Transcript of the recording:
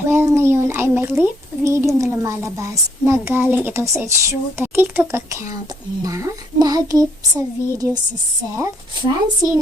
Well, ngayon ay may clip video na lumalabas na galing ito sa It's Showtime TikTok account na nahagip sa video si Seth, Francine.